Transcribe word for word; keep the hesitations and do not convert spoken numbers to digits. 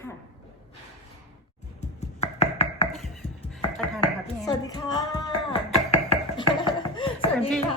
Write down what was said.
ค่ะ ทักทายหน่อยค่ะพี่แอน สวัสดีค่ะ สวัสดีค่ะ